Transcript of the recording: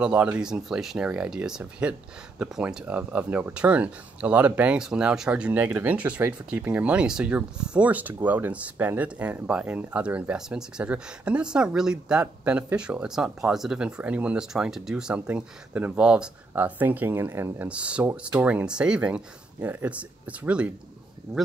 A lot of these inflationary ideas have hit the point of no return. A lot of banks will now charge you negative interest rate for keeping your money, so you're forced to go out and spend it and buy in other investments, etc. And that's not really that beneficial. It's not positive, and for anyone that's trying to do something that involves thinking and storing and saving, it's really, really